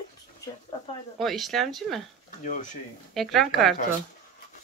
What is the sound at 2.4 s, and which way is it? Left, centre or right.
Speech, left.